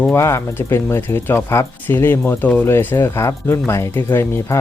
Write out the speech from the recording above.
ว่ามันจะเป็นมือถือจอพับซีรีส์ Moto Razr ครับ รุ่นใหม่ที่เคยมีภาพ